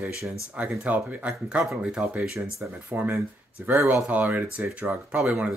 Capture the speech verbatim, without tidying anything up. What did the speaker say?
Patients, I can tell, I can confidently tell patients that metformin is a very well-tolerated, safe drug, probably one of the